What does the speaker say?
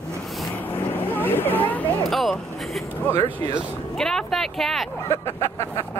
Oh. Oh, there she is. Get off that cat.